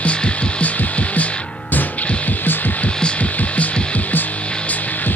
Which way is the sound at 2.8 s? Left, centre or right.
Left.